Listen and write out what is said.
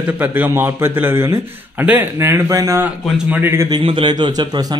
అయితే పెద్దగా మార్పు అయితే లేదు, కానీ అంటే నేను పైన కొంచెం అటు ఇటుగా దిగుమతులు అయితే వచ్చాయి. ప్రస్తుతానికి.